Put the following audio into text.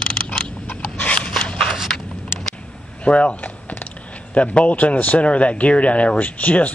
Well, that bolt in the center of that gear down there was just